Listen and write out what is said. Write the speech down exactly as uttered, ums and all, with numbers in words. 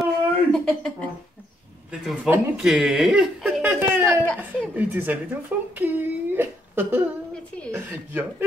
Little funky. It's not getting. It is a little funky. It is. Yeah.